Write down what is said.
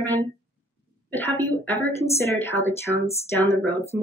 But have you ever considered how the towns down the road from